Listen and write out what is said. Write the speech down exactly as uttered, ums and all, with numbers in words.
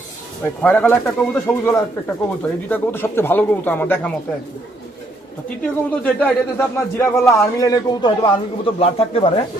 ওই খয়রা গলা একটা কবুতর, সবুজ গলা একটা কবুতর, এই দুইটা কবুতর সবচেয়ে ভালো কবুতর আমার দেখা মতো আর কি। তো তৃতীয় কবুতর যেটা, এটা হচ্ছে আপনার জিরা গলা আর্মি লাইনের কবুতর, হয়তো আর্মি কবুতর ব্লাড থাকতে পারে।